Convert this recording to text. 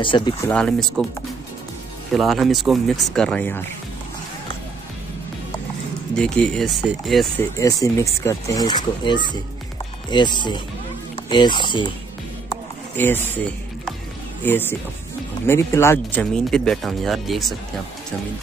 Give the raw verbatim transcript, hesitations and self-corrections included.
ऐसे अभी फ़िलहाल हम इसको फ़िलहाल हम इसको मिक्स कर रहे हैं यार। देखिए ऐसे ऐसे ऐसे मिक्स करते हैं इसको, ऐसे ऐसे ऐसे ऐसे ऐसे। मैं भी फ़िलहाल ज़मीन पे बैठा हूँ यार, देख सकते हैं आप ज़मीन।